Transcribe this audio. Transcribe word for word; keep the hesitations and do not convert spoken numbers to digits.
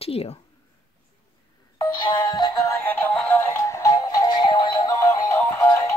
Teal.